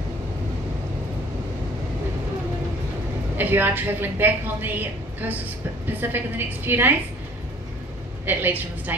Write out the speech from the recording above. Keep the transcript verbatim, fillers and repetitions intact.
If you are travelling back on the Coastal Pacific in the next few days, it leaves from the station.